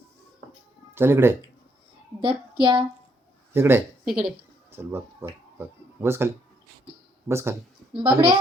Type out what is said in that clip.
चल इकडे. दबक्या. इकडे. तिकडे. चल, बघ बघ बघ, बस खाली, बस खाली. बाबड्या.